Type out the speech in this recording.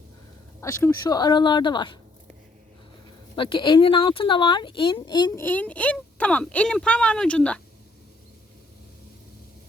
Aşkım şu aralarda var. Bak elinin altında var. İn, in, in, in. Tamam. Elin parmağın ucunda.